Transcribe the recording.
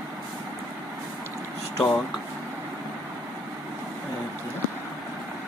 Stock at the